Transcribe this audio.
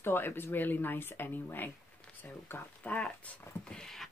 Thought it was really nice anyway, so got that.